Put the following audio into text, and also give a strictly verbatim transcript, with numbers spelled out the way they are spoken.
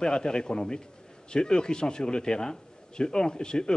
Opérateurs économiques, c'est eux qui sont sur le terrain, c'est eux.